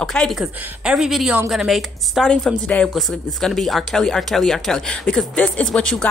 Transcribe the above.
Okay? Because every video I'm going to make starting from today, it's going to be R. Kelly, R. Kelly, R. Kelly. Because this is what you guys